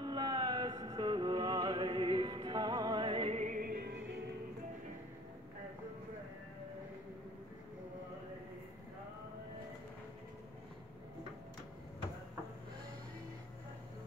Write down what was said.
Lasts a lifetime. As a red white.